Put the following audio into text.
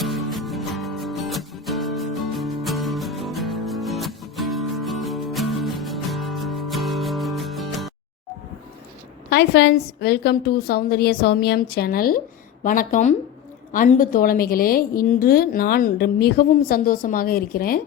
Hi friends, welcome to Soundarya Sowmiyam channel. வணக்கம் அன்பு தோழமைகளே, இன்று நான் மிகவும் சந்தோஷமாக இருக்கிறேன்.